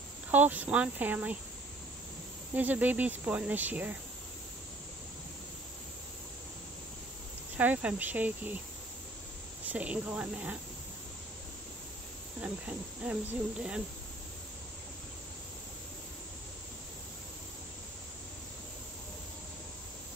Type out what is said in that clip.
Whole swan family. These are babies born this year. Sorry if I'm shaky. It's the angle I'm at. I'm zoomed in.